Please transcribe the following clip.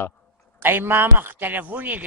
ئەی مامە تەلەفۆنی.